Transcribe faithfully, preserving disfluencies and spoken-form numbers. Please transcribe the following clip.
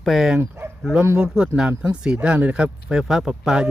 แปลงล้อมรั้วลวดหนามทั้งสี่ด้านเลยนะครับ ไฟฟ้าประปาอยู่